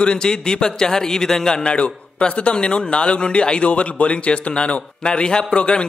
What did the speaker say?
గురించి దీపక్ చహర్ ఈ విధంగా అన్నాడు. ప్రస్తుతం నేను 4 నుండి 5 ఓవర్లు బౌలింగ్ చేస్తున్నాను. నా రిహాబ్ ప్రోగ్రామ్.